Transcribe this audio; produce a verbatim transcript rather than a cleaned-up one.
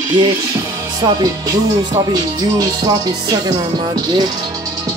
Bitch. Sloppy who, sloppy you, sloppy sucking on my dick.